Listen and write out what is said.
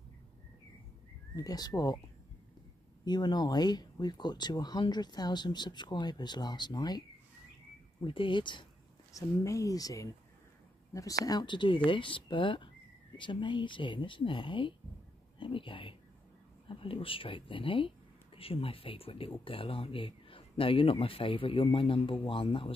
And guess what? You and I, we've got to 100,000 subscribers last night. We did. It's amazing. Never set out to do this, but it's amazing, isn't it, eh? There we go. Have a little stroke then, eh? Because you're my favourite little girl, aren't you? No, you're not my favourite. You're my number one. That was